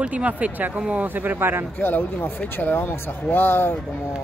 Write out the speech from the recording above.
Última fecha, ¿cómo se preparan? Nos queda la última fecha, la vamos a jugar como